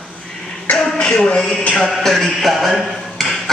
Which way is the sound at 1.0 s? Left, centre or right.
Left.